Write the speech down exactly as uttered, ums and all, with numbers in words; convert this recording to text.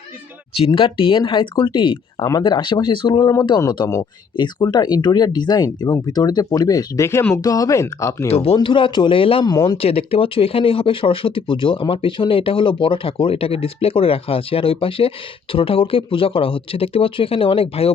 জিনগা TN high স্কুলটি আমাদের আশেপাশের স্কুলগুলোর মধ্যে অন্যতম। এই স্কুলটার ইন্টেরিয়র ডিজাইন এবং ভিতরে যে পরিবেশ দেখে মুগ্ধ হবেন আপনি। তো বন্ধুরা, চলে এলাম মঞ্চে। দেখতে পাচ্ছ এখানেই হবে সরস্বতী পুজো। আমার পেছনে এটা হলো বড় ঠাকুর, এটাকে ডিসপ্লে করে রাখা আছে। আর ওই পাশে ছোট ঠাকুরকে পূজা করা হচ্ছে। দেখতে পাচ্ছ এখানে অনেক ভাই।